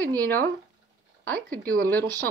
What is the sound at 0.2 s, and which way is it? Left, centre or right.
Speech, centre.